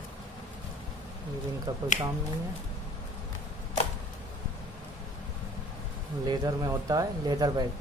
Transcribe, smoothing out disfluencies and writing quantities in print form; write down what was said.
Ribbon का कोई काम नहीं है, लेदर में होता है, लेदर बैग।